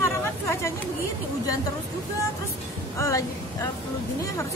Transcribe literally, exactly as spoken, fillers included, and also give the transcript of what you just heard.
Sekarang kan cuacanya begini, hujan terus juga, terus uh, lagi uh, flu gini harusnya.